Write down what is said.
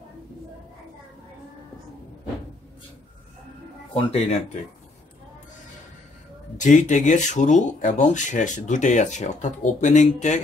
Container tag, যেই ট্যাগের শুরু এবং শেষ দুটাই আছে, অর্থাৎ ওপেনিং ট্যাগ।